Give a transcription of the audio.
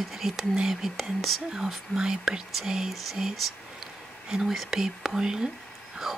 With written evidence of my purchases and with people.